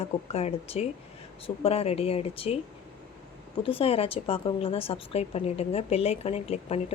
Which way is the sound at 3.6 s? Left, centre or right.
Left.